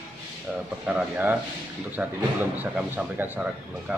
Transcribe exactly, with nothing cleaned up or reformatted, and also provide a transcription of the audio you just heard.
Eh, perkaranya untuk saat ini belum bisa kami sampaikan secara lengkap.